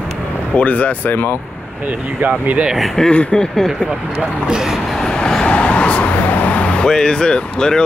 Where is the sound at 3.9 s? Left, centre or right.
Right.